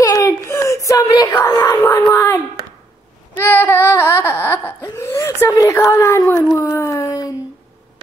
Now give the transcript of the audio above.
Somebody call 911! Somebody call 911!